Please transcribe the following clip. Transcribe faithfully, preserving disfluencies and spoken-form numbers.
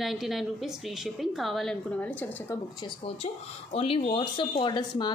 Ninety nine rupees free shipping. కావాలనుకునే వాళ్ళు చకచక బుక్ చేసుకోవచ్చు. Only WhatsApp orders.